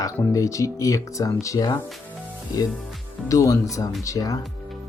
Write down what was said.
टाकून द्यायची एक चमचा, हे दोन चमचा.